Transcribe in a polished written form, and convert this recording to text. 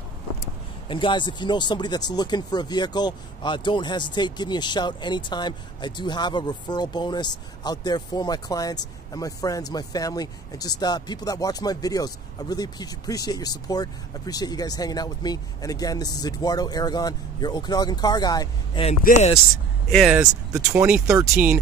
And guys, if you know somebody that's looking for a vehicle, don't hesitate. Give me a shout anytime. I do have a referral bonus out there for my clients and my friends, my family, and just people that watch my videos. I really appreciate your support. I appreciate you guys hanging out with me. And again, this is Eduardo Aragon, your Okanagan car guy, and this is the 2013